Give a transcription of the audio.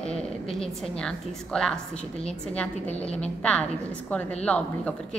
degli insegnanti scolastici, degli insegnanti delle elementari, delle scuole dell'obbligo, perché